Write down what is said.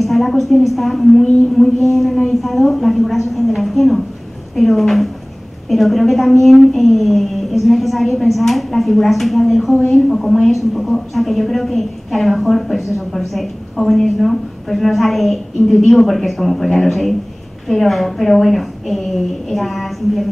Está la cuestión, está muy, muy bien analizado la figura social del anciano, pero creo que también es necesario pensar la figura social del joven o cómo es un poco, o sea, que yo creo que a lo mejor, pues eso, por ser jóvenes, ¿no? Pues no sale intuitivo porque es como, pues ya lo sé, pero bueno, era simplemente.